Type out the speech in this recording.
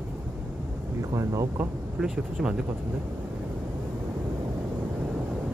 이게 과연 나올까? 플래시가 터지면 안 될 것 같은데.